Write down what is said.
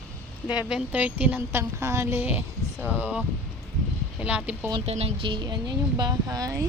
11:30 ng tanghali. So, kailangan natin pumunta ng Gian. Yan yung bahay.